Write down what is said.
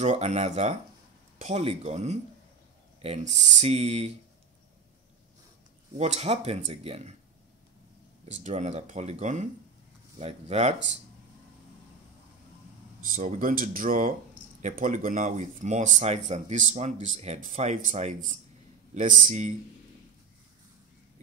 Draw another polygon and see what happens again. Let's draw another polygon like that. So we're going to draw a polygon now with more sides than this one. This had 5 sides. Let's see.